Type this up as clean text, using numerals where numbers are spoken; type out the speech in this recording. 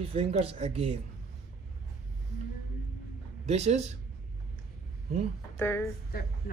Fingers again. This is Third.